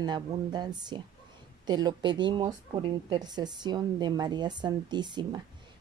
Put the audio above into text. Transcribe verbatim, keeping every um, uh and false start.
En abundancia. Te lo pedimos por intercesión de María Santísima.